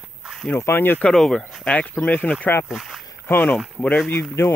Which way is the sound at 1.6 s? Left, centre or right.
Left.